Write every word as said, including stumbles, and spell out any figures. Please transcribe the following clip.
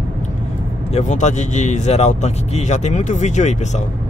Deu vontade de zerar o tanque aqui. Já tem muito vídeo aí, pessoal.